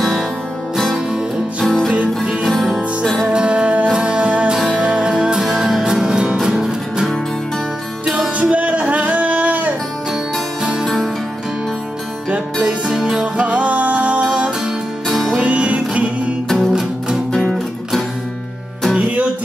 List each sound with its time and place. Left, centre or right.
1.6 s music: centre
3.3 s music: right
8.4 s music: right
10.6 s music: centre
13.1 s music: right
15.0 s music: centre
15.3 s music: right
16.4 s music: centre